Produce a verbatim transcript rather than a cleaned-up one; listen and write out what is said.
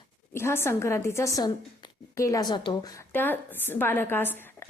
ह्या संक्रांतीचा सण केला जातो. त्या बालकास.